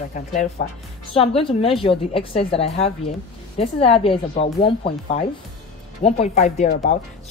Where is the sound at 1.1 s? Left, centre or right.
Centre.